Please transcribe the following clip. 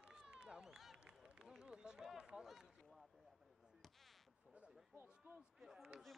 Não, mas. Não, não, está muito falta. Lá até à 3 anos. Paul Scholes, que é.